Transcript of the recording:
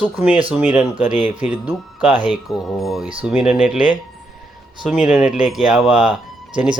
સુખ મેં સુમિરન કરે, ફિર દુઃખ કાહે કો હોય. સુમિરન એટલે કે આવા જેની.